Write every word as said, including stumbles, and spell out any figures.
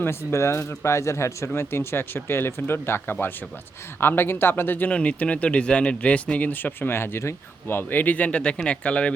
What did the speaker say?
Message Belal এন্টারপ্রাইজের head শোরুমে তিনশো একষট্টি এলিফেন্ট রোড, ঢাকা বারোশো পাঁচ। আমরা কিন্তু আপনাদের জন্য নিত্য নিত্য ডিজাইনের ড্রেস নিয়ে কিন্তু সবসময় হাজির হই। ওয়াও, এই ডিজাইনটা দেখেন, এক কালারের।